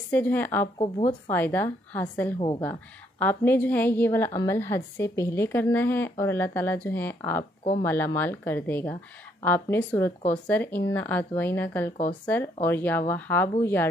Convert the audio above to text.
इससे जो है आपको बहुत फ़ायदा हासिल होगा। आपने जो है ये वाला अमल हज से पहले करना है और अल्लाह ताला जो है आपको मालामाल कर देगा। आपने सूरत कौसर, इन्ना आतवैना कल कौसर और या वहाबू या।